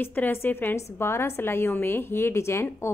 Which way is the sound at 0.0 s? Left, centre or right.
Left.